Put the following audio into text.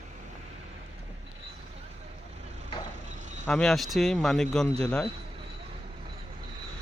আমি আসছি মানিকগঞ্জ জেলায়।